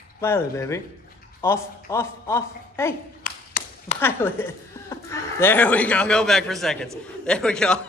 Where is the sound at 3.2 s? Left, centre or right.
Left.